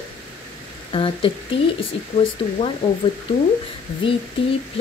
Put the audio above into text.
30 is equals to 1 over 2 VT.